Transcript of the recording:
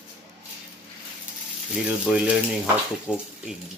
Little boy learning how to cook egg.